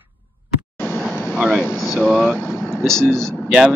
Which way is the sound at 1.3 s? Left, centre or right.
Centre.